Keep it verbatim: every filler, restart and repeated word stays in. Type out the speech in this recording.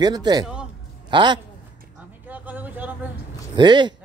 Defiéndete. ¿Ah? A mí queda cosa escuchar, hombre. ¿Sí?